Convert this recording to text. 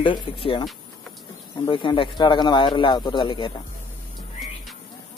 Fix ചെയ്യണം. Fix ചെയ്യേണ്ട extra കിടക്കുന്ന വയറെല്ലാം അകത്തോട്ട് തള്ളി കയറ്റാം.